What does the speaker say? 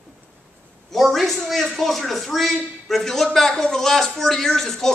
More recently, it's closer to 3, but if you look back over the last 40 years, it's closer.